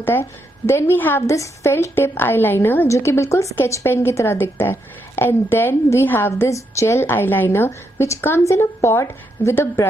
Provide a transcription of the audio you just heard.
होता है। Then we have this felt tip eyeliner जो कि बिल्कुल स्केच पेन की तरह दिखता है। And then we have this gel eyeliner which comes in a pot with a brush.